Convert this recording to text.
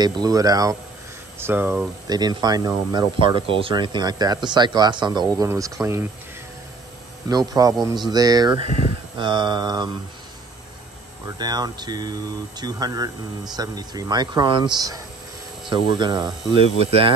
They blew it out, so they didn't find no metal particles or anything like that. The sightglass on the old one was clean. No problems there. We're down to 273 microns, so we're gonna live with that.